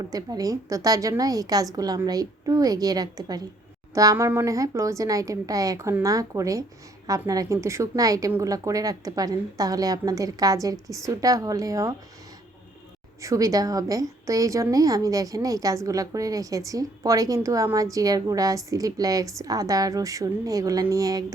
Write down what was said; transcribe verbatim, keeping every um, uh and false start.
করতে পারি, তো তার জন্য এই কাজগুলো আমরা একটু এগিয়ে রাখতে পারি। তো আমার মনে হয় ফ্রোজেন আইটেমটা এখন না করে আপনারা কিন্তু শুকনো আইটেমগুলো করে রাখতে পারেন, তাহলে আপনাদের কাজের কিছুটা হলেও সুবিধা হবে। তো এই জন্যেই আমি দেখেন এই কাজগুলো করে রেখেছি। পরে কিন্তু আমার জিরার গুঁড়া, চিলি ফ্লেক্স, আদা, রসুন এগুলো নিয়ে একদম।